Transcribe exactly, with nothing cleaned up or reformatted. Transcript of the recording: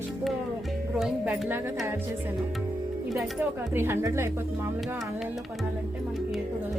Growing bed లాగా తయారు చేశాను. ఇదైతే ఒక త్రీ హండ్రెడ్లో అయిపోతుంది. మామూలుగా ఆన్లైన్లో కొనాలంటే మనకి టూ థౌసండ్.